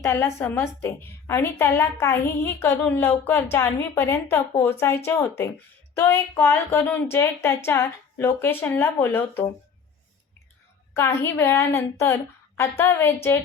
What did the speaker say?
त्याला समजते आणि त्याला काहीही करून लवकर जान्हवीपर्यंत पोहोचायचे होते. तो एक कॉल करून जेट त्याच्या लोकेशनला बोलवतो. काही वेळानंतर आता वेळ जेट.